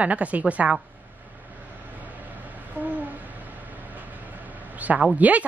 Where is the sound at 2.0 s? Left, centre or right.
Right.